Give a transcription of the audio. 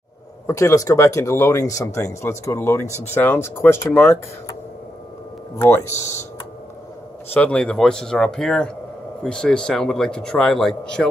Okay, let's go back into loading some things. Let's go to loading some sounds. Question mark, voice. Suddenly the voices are up here. We say a sound we'd like to try, like cello.